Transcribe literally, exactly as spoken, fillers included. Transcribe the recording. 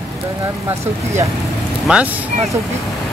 Dengan Mas Sugi ya? Mas? Mas Sugi.